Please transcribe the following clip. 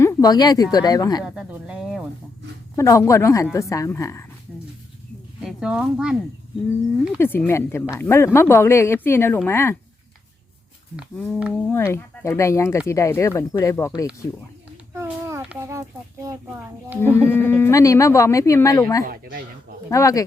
บอกยายถือตัวใดบ้างหัน ตัวตะดุนแล้วจ้ะ มันออกงวดบางหันตัว35 ได้2,000 คือสิแม่นแท้บานมาบอกเลข FC นะลูกมาโอ้ยอยากได้หยังก็สิได้เด้อบัดผู้ใดบอกเลขคิว อยากจะได้สเก็ตบอร์ด มานี่มาบอกแม่พิมพ์มาลูกมา จะได้หยังก่อน มาว่า